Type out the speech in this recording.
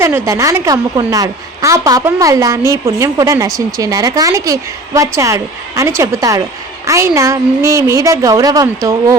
తను ధనానికి అమ్ముకున్నాడు. ఆ పాపం వల్ల నీ పుణ్యం కూడా నశించి నరకానికి వచ్చాడు అని చెబుతాడు. అయినా నీ మీద గౌరవంతో ఓ